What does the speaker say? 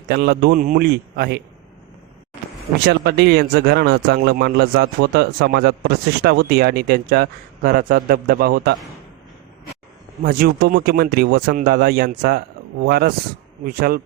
त्यांना दोन मुली आहे. विशाल पाटील यांचं घराणं चांगलं मानलं जात होतं. समाजात प्रतिष्ठा होती आणि त्यांच्या घराचा दबदबा होता. माजी उपमुख्यमंत्री वसंतदादा यांचा वारस विशाल.